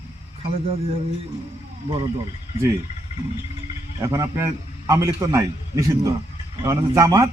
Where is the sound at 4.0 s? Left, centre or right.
Centre.